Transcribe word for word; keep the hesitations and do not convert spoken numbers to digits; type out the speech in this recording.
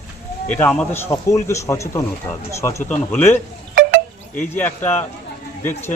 এটা আমাদের সকলকে সচেতন হতে হবে। সচেতন হলে এই যে একটা দেখছেন।